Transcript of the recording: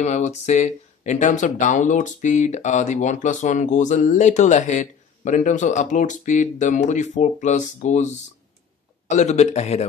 I would say. In terms of download speed, the OnePlus One goes a little ahead, but in terms of upload speed, the Moto G4 Plus goes a little bit ahead, I